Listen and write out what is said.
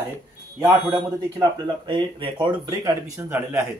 आहेत. या आठवड्यामध्ये देखील आपल्याला काही record break admission झालेले आहेत.